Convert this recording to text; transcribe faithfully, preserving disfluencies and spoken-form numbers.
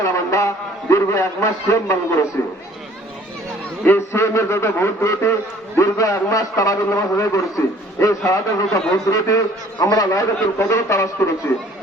বান্দা দীর্ঘ এক মাস সিয়াম পালন করেছি। এই সিয়ামের যত ভুল ত্রুটি দীর্ঘ এক মাস তারাবির নামাজ আদায় করেছি। এই সালাতের যত ভুল ত্রুটি আমরা লাইলাতুল কদর তালাশ করেছি।